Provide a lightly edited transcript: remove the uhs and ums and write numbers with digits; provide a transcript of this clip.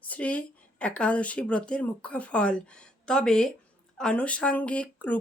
শ্রী একাদশী ব্রতের মুখ্য ফল। তবে আনুষাঙ্গিক।